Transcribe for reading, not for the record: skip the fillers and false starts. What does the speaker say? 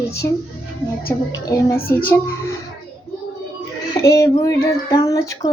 için, yani çabuk erimesi için. Burada damla çikolata.